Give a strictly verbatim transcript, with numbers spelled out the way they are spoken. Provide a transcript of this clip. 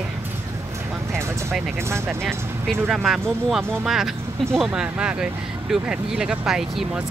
วางแผนว่าจะไปไหนกันบ้างแต่เนี้ยพี่นุรามามั่วๆมั่วมาก มั่วมามากเลย ดูแผนที่แล้วก็ไปขี่มอ